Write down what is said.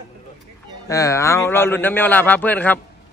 เออ เอา รอลุ้นนำแมวล่าพาเพลินครับ